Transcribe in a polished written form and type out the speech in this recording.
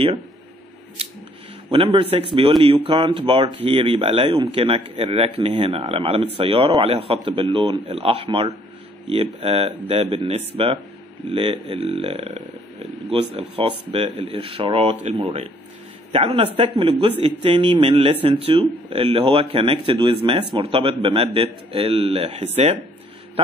Here. و number 6 بيقول لي you can't park here، يبقى لا يمكنك الركن هنا، على علامة سيارة وعليها خط باللون الأحمر. يبقى ده بالنسبة للجزء الخاص بالإشارات المرورية. تعالوا نستكمل الجزء الثاني من lesson 2 اللي هو connected with math، مرتبط بمادة الحساب.